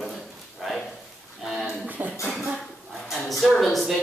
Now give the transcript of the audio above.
Women, right? And the servants, they